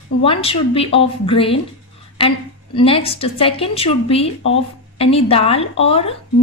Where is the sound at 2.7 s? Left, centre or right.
Centre.